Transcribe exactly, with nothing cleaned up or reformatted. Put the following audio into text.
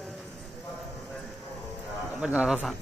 頑張れ長澤さん。